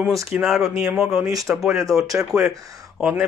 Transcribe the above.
Rumunski narod nije mogao ništa bolje da očekuje od.